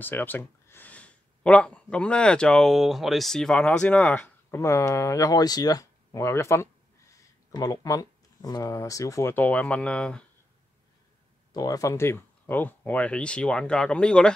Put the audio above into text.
四粒星。好啦，咁咧就我哋示範下先啦。咁啊，一開始咧，我有1分，咁啊6蚊，咁啊小虎啊多我1蚊啦，多我1分添。好，我係起始玩家。咁呢個咧。